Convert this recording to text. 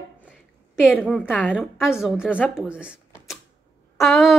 Perguntaram as outras raposas. Ah,